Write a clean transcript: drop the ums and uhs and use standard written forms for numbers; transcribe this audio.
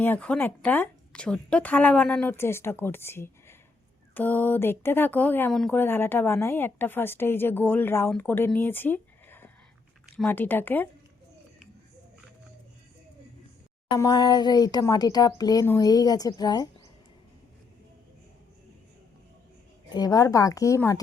এখন একটা ছোট্ট থালা বানানোর চেষ্টা করছি। তো দেখতে থাকো কেমন করে থালাটা বানাই। একটা ফার্স্টে এই যে গোল রাউন্ড করে নিয়েছি মাটিটাকে। আমার এইটা মাটিটা প্লেন হয়েই গেছে প্রায়। এবার বাকি মাটি।